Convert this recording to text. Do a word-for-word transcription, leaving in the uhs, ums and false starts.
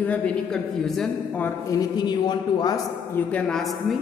You have any confusion or anything you want to ask, you can ask me.